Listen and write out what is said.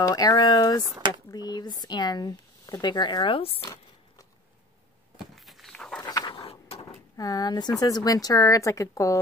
Arrows, the leaves, and the bigger arrows. This one says winter. It's like a gold.